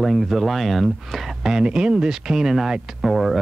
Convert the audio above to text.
The land, and in this Canaanite or